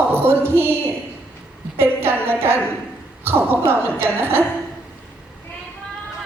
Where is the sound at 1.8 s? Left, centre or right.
Right.